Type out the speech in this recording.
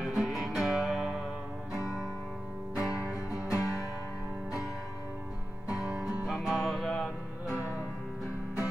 Really know. I'm all out of love.